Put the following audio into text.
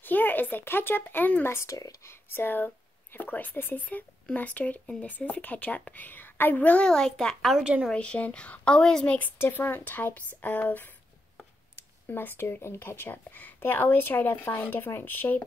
Here is the ketchup and mustard. So, of course, this is the mustard and this is the ketchup. I really like that Our Generation always makes different types of mustard and ketchup. They always try to find different shapes.